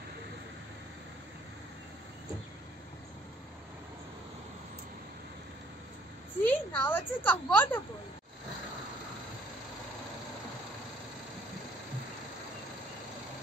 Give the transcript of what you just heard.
See, now it's a convertible.